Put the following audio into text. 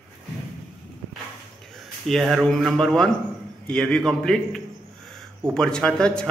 यह है room number 1, ये भी कंप्लीट। ऊपर छत है, छत।